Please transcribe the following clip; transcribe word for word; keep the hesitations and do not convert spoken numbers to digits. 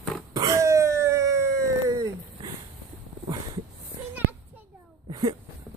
Yay!